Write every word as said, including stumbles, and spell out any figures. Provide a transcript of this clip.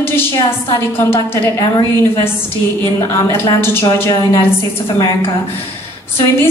To share a study conducted at Emory University in um, Atlanta, Georgia, United States of America. So in these